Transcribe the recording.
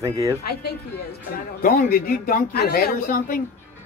Think he is? I think he is, but I don't know. Dong, did you dunk your head or something?